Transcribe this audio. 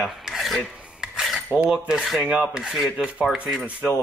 We'll look this thing up and see if this part's even still